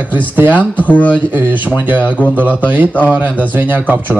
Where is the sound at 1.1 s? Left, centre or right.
Right.